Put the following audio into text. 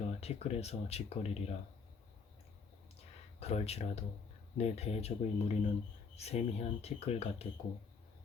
티끌에서 짓거리리라. 그럴지라도 내 대적의 무리는 세미한 티끌 같겠고.